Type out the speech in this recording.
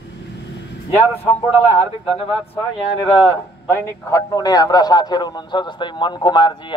यहाँहरू सम्पूर्णलाई हार्दिक धन्यवाद छ। यहाँनिर दैनिक खट्नुहुने हाम्रा साथीहरू हुनुहुन्छ, जस्तै मन कुमारजी।